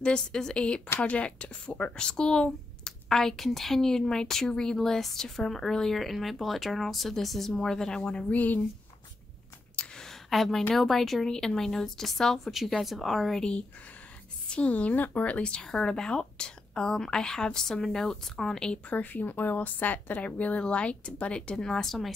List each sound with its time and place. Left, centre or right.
0.0 s speech: centre
8.3 s a woman's voice: left
9.9 s a sound: centre
10.7 s speech: centre
13.4 s a woman's voice: centre
18.9 s a woman's voice: left; by 22.1 s centre